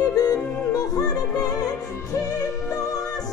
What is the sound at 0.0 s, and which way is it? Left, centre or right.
Music, left.